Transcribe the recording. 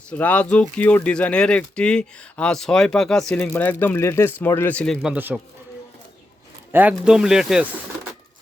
রাজকীয় ডিজাইনের একটি ছয় পাকা সিলিং ফ্যান, একদম লেটেস্ট মডেলের সিলিং ফ্যান দর্শক, একদম লেটেস্ট।